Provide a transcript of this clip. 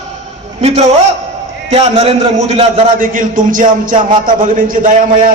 मित्र हो, त्या नरेंद्र मोदीला जरा देखील तुमची आमच्या माता भगिनींची दयामया.